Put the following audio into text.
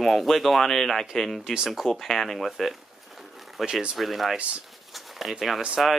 Won't wiggle on it, and I can do some cool panning with it, which is really nice. Anything on the side?